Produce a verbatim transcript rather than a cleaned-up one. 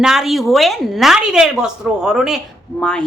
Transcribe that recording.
নারী হয়ে নারীদের বস্ত্র হরণে মাহির।